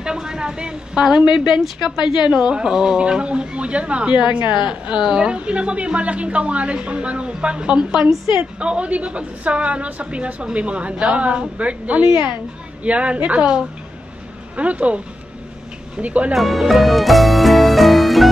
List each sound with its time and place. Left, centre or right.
0.0 s a woman's voice: centre; by 13.5 s right
14.6 s a woman's voice: right
16.0 s a woman's voice: right
16.3 s music: centre